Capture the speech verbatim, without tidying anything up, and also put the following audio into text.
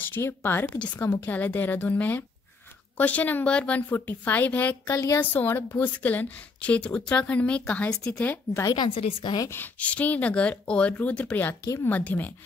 राष्ट्रीय पार्क, जिसका मुख्यालय देहरादून में है। क्वेश्चन नंबर एक सौ पैंतालीस है, कलियासोड़ भूस्खलन क्षेत्र उत्तराखंड में कहाँ स्थित है? राइट आंसर इसका है श्रीनगर और रुद्रप्रयाग के मध्य में।